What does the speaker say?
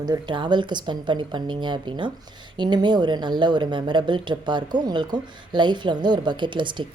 வந்து ஒரு ட்ராவலுக்கு ஸ்பெண்ட் பண்ணி பண்ணீங்க அப்படின்னா இன்னுமே ஒரு நல்ல ஒரு மெமரபிள் ட்ரிப்பாக இருக்கும். உங்களுக்கும் லைஃப்பில் வந்து ஒரு bucket list tick.